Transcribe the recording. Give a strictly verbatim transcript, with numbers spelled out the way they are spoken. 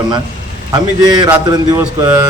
आम्ही जे रात्रंदिवस.